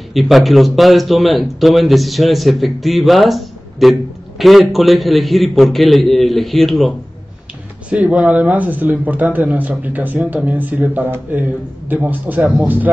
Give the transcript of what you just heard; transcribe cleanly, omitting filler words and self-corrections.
Y para que los padres tomen decisiones efectivas de qué colegio elegir y por qué elegirlo. Sí, bueno, además lo importante de nuestra aplicación también sirve para o sea, mostrar.